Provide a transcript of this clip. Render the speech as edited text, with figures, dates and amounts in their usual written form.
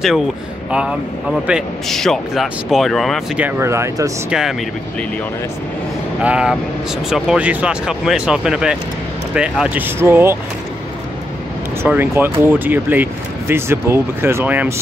Still, I'm a bit shocked at that spider. I'm gonna have to get rid of that. It does scare me, to be completely honest. So apologies for the last couple of minutes. I've been a bit distraught. It's probably been quite audibly visible because I am